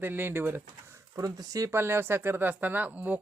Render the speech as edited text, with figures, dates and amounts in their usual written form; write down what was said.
लेंडीवरच. परंतु शेळीपालन व्यवसाय करत असताना.